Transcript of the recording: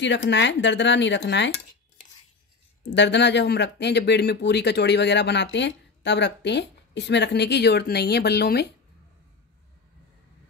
रखना है, दरदरा नहीं रखना है। दरदरा जब हम रखते हैं, जब बेड़ में पूरी कचौड़ी वगैरह बनाते हैं तब रखते हैं, इसमें रखने की ज़रूरत नहीं है भल्लों में।